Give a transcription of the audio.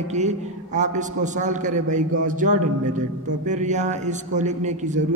कि आप इसको सॉल्व करें by Gauss Jordan method, तो फिर यहाँ इसको लिखने की ज़रूरत।